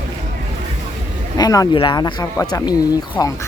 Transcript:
แน่นอนอยู่แล้วนะครับ ก็จะมีของ